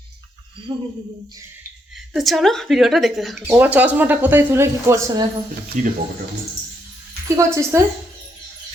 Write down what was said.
তো চলো ভিডিওটা দেখতে থাকো। ও চশমাটা কোথায় তুলে কি করছে দেখো। কি রে পকেটে? কি করছিস তুই?